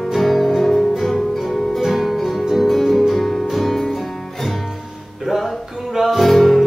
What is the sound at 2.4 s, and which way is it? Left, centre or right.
Music, centre.